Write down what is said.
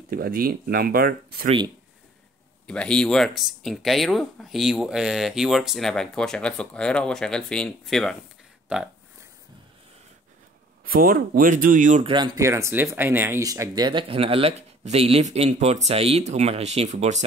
تبقى دي number 3. يبقى he works in Cairo، he works in a bank. هو شغال في القاهرة، هو شغال فين؟ في بنك. طيب، 4، where do your grandparents live؟ أين يعيش أجدادك؟ هنا قال لك they live in Port Said، هم عايشين في.